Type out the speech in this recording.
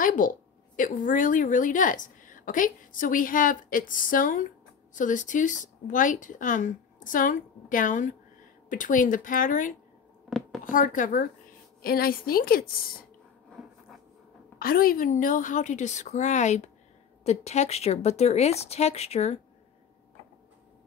Bible. It really, really does. Okay, so we have it sewn. So there's two white sewn down between the pattern hardcover, and I think it's, I don't even know how to describe the texture, but there is texture.